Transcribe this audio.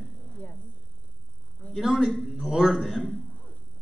Yes. You don't ignore them.